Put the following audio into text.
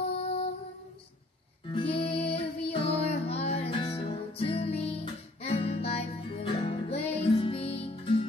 Give your heart and soul to me, and life will always be.